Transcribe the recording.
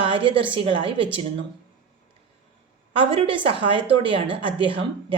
കാര്യദർശികളായി വെച്ചിരുന്നു. അവരുടെ സഹായത്തോടെയാണ് അദ്ദേഹം.